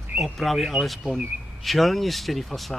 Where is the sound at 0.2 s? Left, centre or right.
Centre.